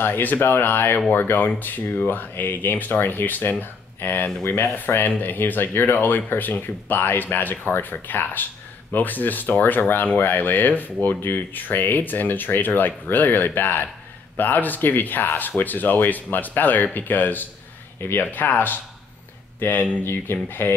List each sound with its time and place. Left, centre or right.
0.0 s speech: left